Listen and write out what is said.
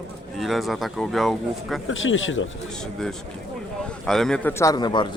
Ile za taką białą główkę? To 30 zł. Trzy dyszki. Ale mnie te czarne bardziej.